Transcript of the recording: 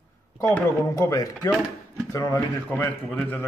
Copro con un coperchio, se non avete il coperchio potete.